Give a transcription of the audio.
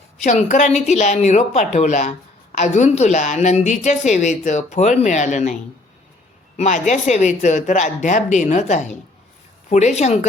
शंकराने तिला निरोप पाठवला, अजून तुला नंदीच्या सेवेचं फळ मिळालं नाही, माझ्या सेवेचं तर अद्याप देणंच आहे. पुढे शंकर.